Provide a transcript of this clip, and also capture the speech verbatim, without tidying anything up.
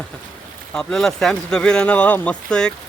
आपल्याला सॅम्स डबीर यांना बघा मस्त एक.